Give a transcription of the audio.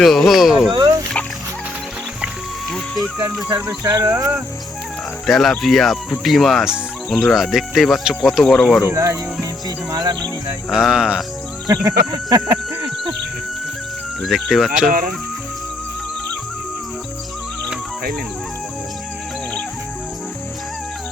ও। Putih ikan besar-besar oh. Tilapia, পুঁটি মাছ বন্ধুরা দেখতেই পাচ্ছ কত বড় বড়। Inilah you mimpi semalam inilah. হ্যাঁ, তো দেখতেই পাচ্ছ। Thailand.